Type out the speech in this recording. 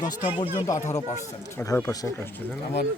10টা পর্যন্ত 18%। 18% কাজ। আমার।